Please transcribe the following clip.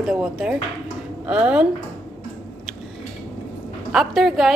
The water. And after, guys,